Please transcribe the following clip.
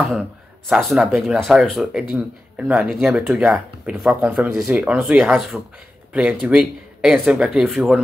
Ho saa so na Benjamin Asare so din ɛno a ne din abɛtɔ dwa a mpanyinfoɔ akɔnfɛm sɛ ɔno nso yɛ Hearts of Oak player. Nti wei ɛyɛ nsɛm kakra efiri hɔ.